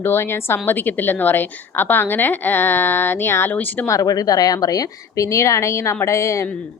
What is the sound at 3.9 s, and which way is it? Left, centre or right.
A woman's voice, left.